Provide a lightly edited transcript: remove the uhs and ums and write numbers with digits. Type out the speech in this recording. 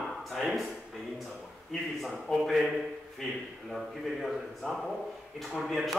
Times the interval. If it's an open field, and I've given you an example, it could be a